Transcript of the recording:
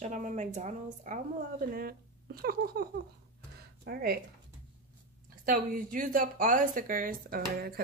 Shout out my McDonald's. I'm loving it. All right. So we used up all the stickers. Oh, I gotta cut.